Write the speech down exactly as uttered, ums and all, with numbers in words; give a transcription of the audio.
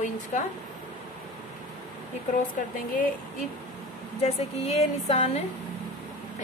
Inch का ये cross कर देंगे। जैसे कि ये निशान।